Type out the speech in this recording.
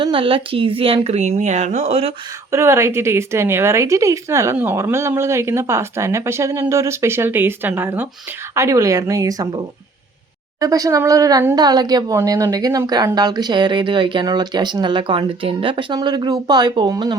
നല്ല cheesy and creamy ആയിരുന്നു. ഒരു വെറൈറ്റി ടേസ്റ്റ് തന്നെയാണ്. വെറൈറ്റി ടേസ്റ്റ് എന്നല്ല, നോർമൽ നമ്മൾ കഴിക്കുന്ന പാസ്ത തന്നെ, പക്ഷെ അതിനെന്തോ ഒരു സ്പെഷ്യൽ ടേസ്റ്റ് ഉണ്ടായിരുന്നു. അടിപൊളിയായിരുന്നു ഈ സംഭവം. പക്ഷെ നമ്മളൊരു രണ്ടാളൊക്കെയാണ് പോകുന്നതെന്നുണ്ടെങ്കിൽ നമുക്ക് രണ്ടാൾക്ക് ഷെയർ ചെയ്ത് കഴിക്കാനുള്ള അത്യാവശ്യം നല്ല ക്വാണ്ടിറ്റി ഉണ്ട്. പക്ഷെ നമ്മളൊരു ഗ്രൂപ്പായി പോകുമ്പോൾ.